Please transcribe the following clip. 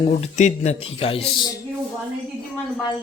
ઉઠતી જ નથી ગાઈસ.